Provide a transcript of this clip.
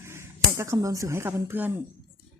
แอดก็คำนวณสูตรให้กับเพื่อนๆ